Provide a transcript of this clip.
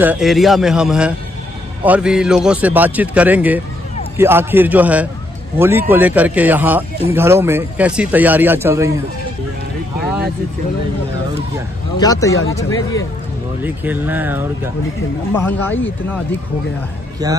Area में हम हैं और भी लोगों से बातचीत करेंगे कि आखिर जो है होली को लेकर के यहाँ इन घरों में कैसी तैयारियां चल रही हैं। क्या तैयारी चल रही है? होली खेलना है और क्या। होली खेलना। महंगाई इतना अधिक हो गया है, क्या?